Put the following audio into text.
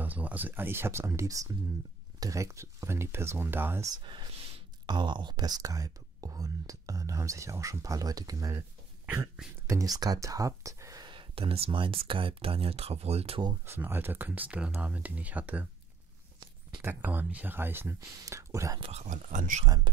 So. Also ich habe es am liebsten direkt, wenn die Person da ist, aber auch per Skype. Und da haben sich auch schon ein paar Leute gemeldet. Wenn ihr Skype habt, dann ist mein Skype Daniel Travolto, das ist ein alter Künstlername, den ich hatte. Da kann man mich erreichen oder einfach anschreiben.